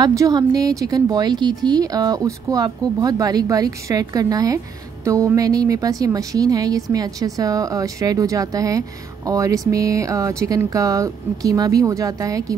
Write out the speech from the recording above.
अब जो हमने चिकन बॉईल की थी उसको आपको बहुत बारीक बारीक श्रेड करना है। तो मैंने, मेरे पास ये मशीन है, इसमें अच्छा सा श्रेड हो जाता है और इसमें चिकन का कीमा भी हो जाता है।